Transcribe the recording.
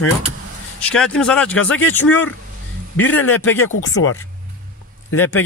Şikayetimiz araç gaza geçmiyor. Bir de LPG kokusu var. LPG.